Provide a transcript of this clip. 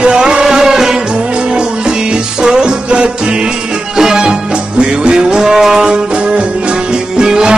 Ya mbingu zisokatika, wewe wangu mimi.